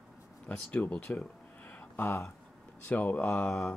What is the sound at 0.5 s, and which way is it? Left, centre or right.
Speech, left.